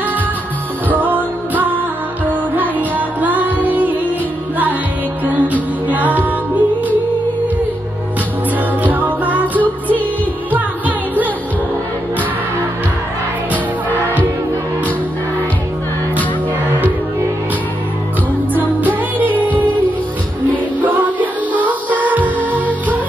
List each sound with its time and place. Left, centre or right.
0.8 s music: right
3.2 s music: right
5.2 s music: right
8.8 s music: right
18.5 s music: right
20.8 s music: right